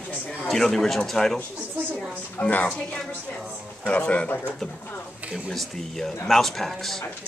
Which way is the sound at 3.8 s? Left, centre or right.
Left.